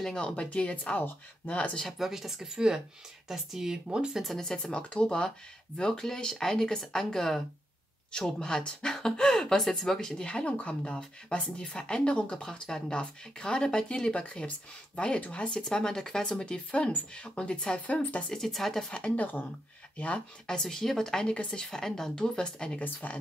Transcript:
Zwillinge und bei dir jetzt auch. Ne? Also ich habe wirklich das Gefühl, dass die Mondfinsternis jetzt im Oktober wirklich einiges angeschoben hat, was jetzt wirklich in die Heilung kommen darf, was in die Veränderung gebracht werden darf. Gerade bei dir, lieber Krebs, weil du hast hier zweimal in der Quersumme die 5 und die Zahl 5, das ist die Zahl der Veränderung. Ja, also hier wird einiges sich verändern, du wirst einiges verändern.